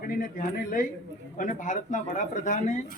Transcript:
માગણીને ધ્યાને લઈ અને ભારતના વડાપ્રધાને.